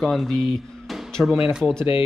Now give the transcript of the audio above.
On the turbo manifold today.